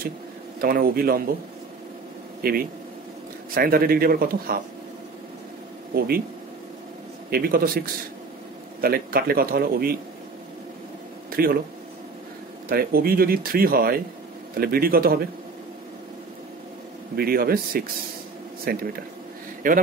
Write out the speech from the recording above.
তার মানে ওবি লম্ব AB, sign 30 degree আবার কত? Half. Obi AB কত? 6, তাহলে কাটলে কত হলো? ওবি 3 হলো। তাহলে ওবি যদি 3 হয় তাহলে বিডি কত হবে? বিডি হবে 6 সেন্টিমিটার। এবার।